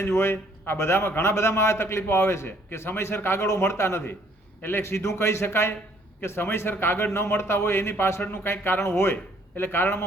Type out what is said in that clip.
હોય, આ બધામાં ઘણા બધામાં આ તકલીફો આવે છે કે સમયસર કાગળો મળતા નથી. એટલે સીધું કહી શકાય કે સમયસર કાગળ ન મળતા હોય એની પાછળનું કંઈક કારણ હોય. એટલે કારણમાં.